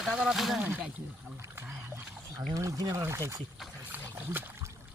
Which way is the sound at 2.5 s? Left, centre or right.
Right.